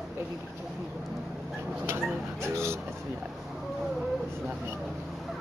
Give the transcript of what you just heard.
Bei wie Scheiße, ja. Ich sag ja.